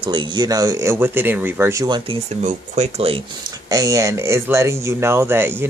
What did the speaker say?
You know, with it in reverse, you want things to move quickly. And it's letting you know that, you